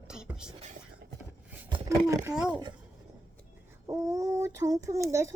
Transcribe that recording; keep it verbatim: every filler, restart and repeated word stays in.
해보겠습니다. 하나 더. 오, 정품이 내 손.